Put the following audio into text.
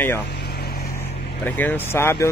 Aí, ó. Pra quem não sabe, eu